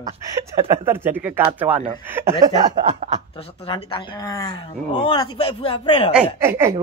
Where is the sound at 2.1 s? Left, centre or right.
Centre.